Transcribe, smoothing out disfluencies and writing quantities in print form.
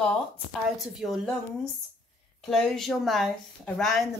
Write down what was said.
Out of your lungs. Close your mouth around the